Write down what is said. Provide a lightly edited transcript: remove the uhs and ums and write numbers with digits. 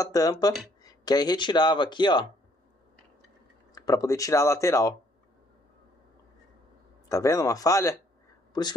Tampa, que aí retirava aqui, ó, para poder tirar a lateral. Tá vendo uma falha? Por isso que